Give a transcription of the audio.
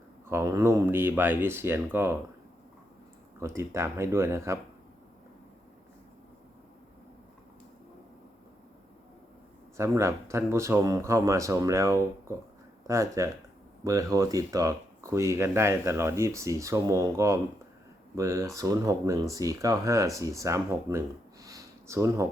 ของนุ่มดีบายวิเชียรก็ กดติดตามให้ด้วยนะครับ สำหรับท่านผู้ชมเข้ามาชมแล้วก็ถ้าจะเบอร์โทรติดต่อคุยกันได้ตลอด 24 ชั่วโมงก็ เบอร์ 0614954361 06